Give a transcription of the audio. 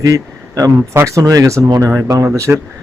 Person হয়ে গেছেন মনে হয় বাংলাদেশের।